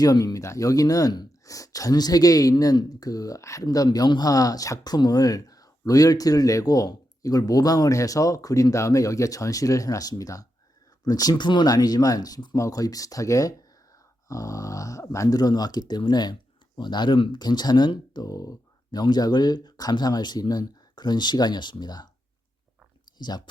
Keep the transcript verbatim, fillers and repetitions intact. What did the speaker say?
뮤지엄입니다. 여기는 전 세계에 있는 그 아름다운 명화 작품을 로열티를 내고 이걸 모방을 해서 그린 다음에 여기에 전시를 해놨습니다. 물론 진품은 아니지만 진품하고 거의 비슷하게 어, 만들어 놓았기 때문에 뭐 나름 괜찮은 또 명작을 감상할 수 있는 그런 시간이었습니다. 이 작품.